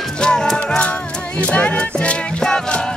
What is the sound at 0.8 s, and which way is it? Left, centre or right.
Music, left.